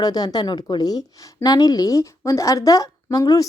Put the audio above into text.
ಅಂತ ನೋಡ್ಕೊಳ್ಳಿ. ನಾನಿಲ್ಲಿ ಒಂದು ಅರ್ಧ ಮಂಗಳೂರು.